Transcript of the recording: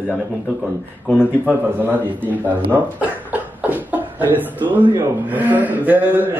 Ya me junto con un tipo de personas distintas, ¿no? El estudio, el estudio.